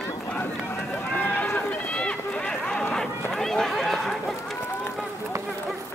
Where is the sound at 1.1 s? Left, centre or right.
Left; by 3.1 s centre.